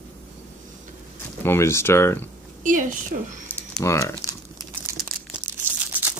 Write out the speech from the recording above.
Want me to start? Yeah, sure. Alright.